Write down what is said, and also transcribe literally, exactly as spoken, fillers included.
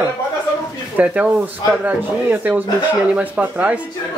Tem até uns quadradinhos, tem uns murchinhos ali mais pra trás.